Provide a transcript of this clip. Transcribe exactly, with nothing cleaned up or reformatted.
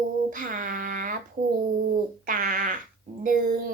ผาภูกระดึง